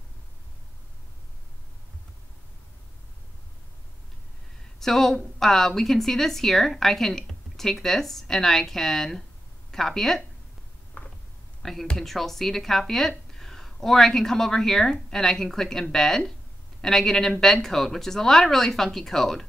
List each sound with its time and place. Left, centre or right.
4.7 s a woman's voice: centre
11.0 s a sound: left
11.6 s a woman's voice: centre